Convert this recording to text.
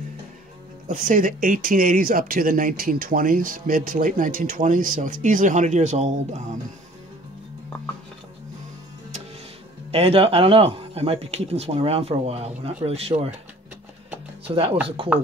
Let's say the 1880s up to the 1920s, mid to late 1920s. So it's easily 100 years old. And I don't know. I might be keeping this one around for a while. We're not really sure. So that was a cool